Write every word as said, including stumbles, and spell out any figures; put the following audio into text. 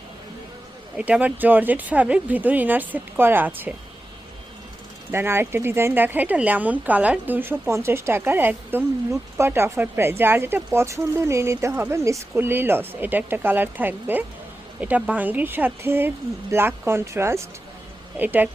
এটা আবার georgette fabric, ভিতর ইনার সেট করা আছে। দেন আরেকটা ডিজাইন দেখা, এটা লেমন কালার, দুইশো পঞ্চাশ টাকার একদম লুটপাট অফার প্রাইস। যার যেটা পছন্দ নিয়ে নিতে হবে, মিস করলেই লস। এটা একটা কালার থাকবে, এটা ভাঙ্গির সাথে ব্ল্যাক কন্ট্রাস্ট। এটা।